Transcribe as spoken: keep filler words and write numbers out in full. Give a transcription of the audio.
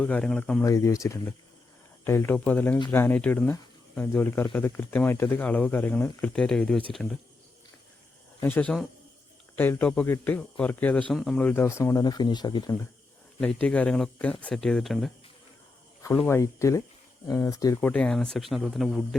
കാര്യങ്ങളൊക്കെ നമ്മൾ എഴുതി വെച്ചിട്ടുണ്ട്. ടൈൽ ടോപ്പ് അതല്ലെങ്കിൽ ഗ്രാനൈറ്റ് ഇടുന്ന ജോലിക്കാർക്ക് അത് കൃത്യമായിട്ടത് അളവ് കാര്യങ്ങൾ കൃത്യമായിട്ട് എഴുതി വെച്ചിട്ടുണ്ട്. അതിനുശേഷം ടൈൽ ടോപ്പൊക്കെ ഇട്ട് വർക്ക് ഏകദേശം നമ്മൾ ഒരു ദിവസം കൊണ്ട് തന്നെ ഫിനിഷ് ആക്കിയിട്ടുണ്ട്. ലൈറ്റ് കാര്യങ്ങളൊക്കെ സെറ്റ് ചെയ്തിട്ടുണ്ട്. ഫുൾ വൈറ്റിൽ steel coating section, അതുപോലെ തന്നെ വുഡ്.